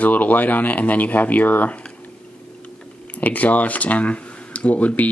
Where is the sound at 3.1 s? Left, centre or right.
Left.